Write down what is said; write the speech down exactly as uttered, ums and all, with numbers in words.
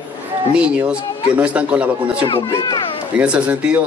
Niños que no están con la vacunación completa. En ese sentido,